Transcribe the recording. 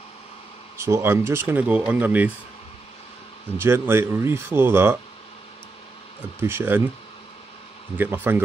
So I'm just going to go underneath and gently reflow that and push it in and get my finger.